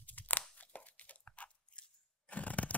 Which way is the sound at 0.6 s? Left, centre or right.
Left.